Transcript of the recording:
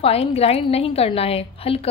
Fine grind नहीं करना है, हल्का।